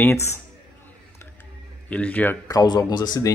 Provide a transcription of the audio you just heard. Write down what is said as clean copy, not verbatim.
Ele já causou alguns acidentes.